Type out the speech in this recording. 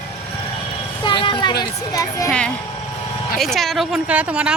চারা লাগাচ্ছি গাছে। হ্যাঁ, এই চারা রোপণ করা তোমার।